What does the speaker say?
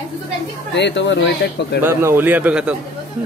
नहीं तो मैं रोहित तक पकड़। बस अपना होली यहाँ पे खत्म।